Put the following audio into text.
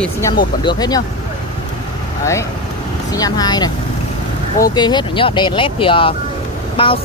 Xi nhan 1 vẫn được hết nhá. Đấy, xi nhan 2 này. Ok hết rồi nhá. Đèn led thì bao.